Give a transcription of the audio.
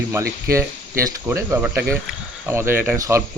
মালিককে টেস্ট করে ব্যাপারটাকে আমাদের এটাকে সলভ।